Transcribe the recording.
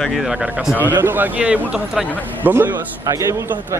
Aquí de la carcasa. Y yo toco aquí hay bultos extraños, ¿eh? ¿Dónde? Aquí hay bultos extraños.